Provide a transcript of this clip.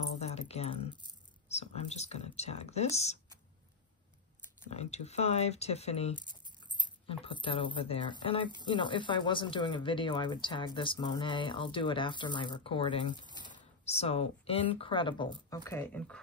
All that again. So I'm just going to tag this 925 Tiffany and put that over there. And I, you know, if I wasn't doing a video, I would tag this Monet. I'll do it after my recording. So incredible. Okay, incredible.